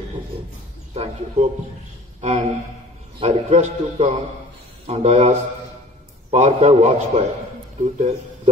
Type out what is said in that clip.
Thank you, Hope. And I request to come on dais Parker Vajpayee to tell.